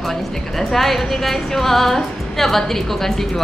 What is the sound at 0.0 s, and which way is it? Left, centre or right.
A woman's voice, centre.